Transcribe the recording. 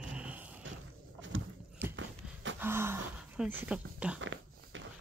아, 손 시렵다.